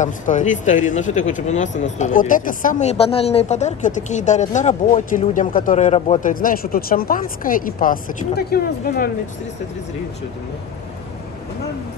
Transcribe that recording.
Там стоит? 300 гривен, ну что ты хочешь, чтобы у нас она стоила? Вот это самые банальные подарки, вот такие дарят на работе людям, которые работают. Знаешь, вот тут шампанское и пасочка. Ну, такие у нас банальные, 430 гривен, что это, ну. Банально.